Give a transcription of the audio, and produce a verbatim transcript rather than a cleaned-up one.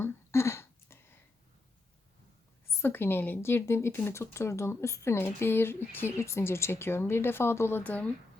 Sık iğne ile girdim, ipimi tutturdum. Üstüne bir, iki, üç zincir çekiyorum. Bir defa doladım.